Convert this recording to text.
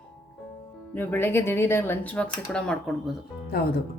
ನೀವು ಬೆಳಗ್ಗೆ ದಿಢೀರಾಗಿ ಲಂಚ್ ಬಾಕ್ಸಿಗೆ ಕೂಡ ಮಾಡ್ಕೊಡ್ಬೋದು. ಹೌದು.